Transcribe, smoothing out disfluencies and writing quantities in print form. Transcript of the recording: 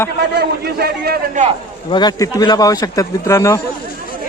बघा, टिटवीला पाहू शकतात मित्रांनो.